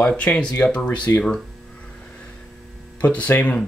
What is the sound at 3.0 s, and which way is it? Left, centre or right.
Speech, left.